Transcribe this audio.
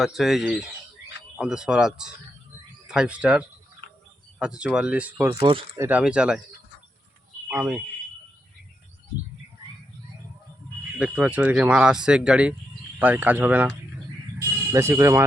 আচ্ছা, এই যে আমাদের স্বরাজ 5 স্টার 744 44, এটা আমি চালাই। আমি দেখতে পাচ্ছি ওদিকে মাল আসছে এক গাড়ি, তাই কাজ হবে না বেশি করে মাল।